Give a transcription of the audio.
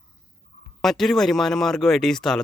മറ്റൊരു വരുമാന മാർഗ്ഗമായിട്ട് ഈ സ്ഥലം.